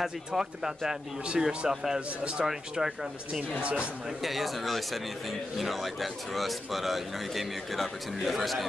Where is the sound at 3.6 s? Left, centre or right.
Right.